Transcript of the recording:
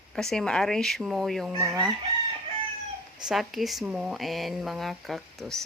Kasi ma-arrange mo yung mga sakis mo and mga cactus.